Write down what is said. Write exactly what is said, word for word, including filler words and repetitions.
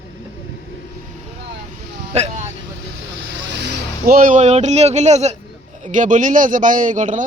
ওই ওই হোটেলে গেলে যে গিয়ে বলিলে যে ভাই এই ঘটনা।